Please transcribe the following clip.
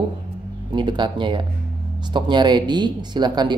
Ini dekatnya ya. Stoknya ready, silahkan di